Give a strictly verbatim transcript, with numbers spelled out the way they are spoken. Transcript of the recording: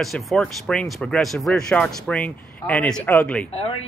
Fork springs, progressive rear shock spring, and it's ugly. I already.